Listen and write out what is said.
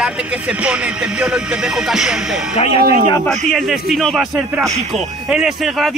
Arte que se pone, te violo y te dejo caliente. Cállate ya, para ti el destino va a ser trágico. Él es el gladiador.